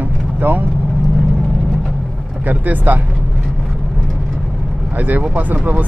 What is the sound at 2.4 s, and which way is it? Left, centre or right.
Speech, right.